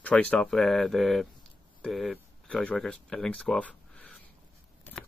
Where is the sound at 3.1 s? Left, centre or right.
Centre.